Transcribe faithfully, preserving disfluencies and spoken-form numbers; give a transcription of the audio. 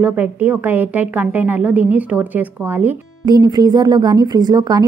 పెట్టి ఒక air tight కంటైనర్లో దీన్ని స్టోర్ చేసుకోవాలి. దీన్ని ఫ్రీజర్లో కానీ ఫ్రిడ్జ్లో కానీ.